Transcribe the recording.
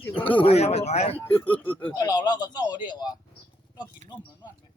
แต่เราก็เศร้าเด้ว่ะ เรากินนมแล้วนอนไหม